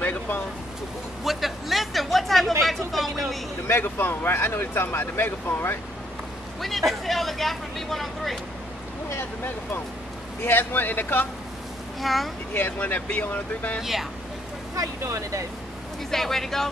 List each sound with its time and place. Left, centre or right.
0.0 s a sound: left
1.2 s a sound: centre
3.6 s speech: left
6.6 s speech: centre
9.1 s speech: left
12.0 s speech: centre
12.5 s speech: left
15.0 s speech: right
16.1 s speech: centre